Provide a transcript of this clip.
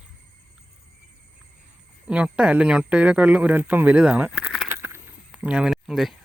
ഞൊട്ടയല്ല, ഞൊട്ടയിലേക്കാളും ഒരല്പം വലുതാണ്. ഞാൻ പിന്നെ എന്തേ.